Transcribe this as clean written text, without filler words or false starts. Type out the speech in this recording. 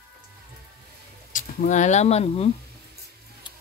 Mga halaman,